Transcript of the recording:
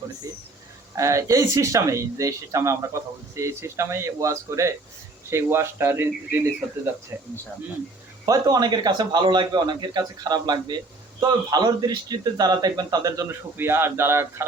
করেছি। এই সিস্টেমেই, যে সিস্টেমে আমরা কথা বলছি, এই সিস্টেমেই ওয়াজ করে সেই ওয়াজটা রিলিজ হতে যাচ্ছে। হয়তো অনেকের কাছে ভালো লাগবে, অনেকের কাছে খারাপ লাগবে। তবে ভালোর দৃষ্টিতে যারা দেখবেন তাদের জন্য শুকরিয়া, আর যারা খারাপ।